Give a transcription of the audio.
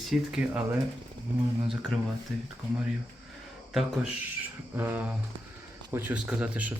Сітки, але можна закривати від комарів. Також хочу сказати, що